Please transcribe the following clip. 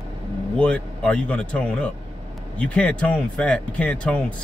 What are you going to tone up? You can't tone fat. You can't tone.